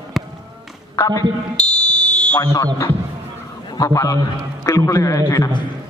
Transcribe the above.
ᱠᱟᱯᱤ ᱢᱚᱡᱽ ᱥᱚᱴ ᱜᱳᱯᱟᱞ ᱛᱤᱞᱠᱩᱞᱮ ᱮᱲᱮ ᱦᱚᱪᱚᱭᱮᱱᱟ।